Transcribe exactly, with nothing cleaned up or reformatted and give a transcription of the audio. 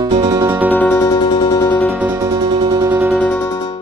(no speech)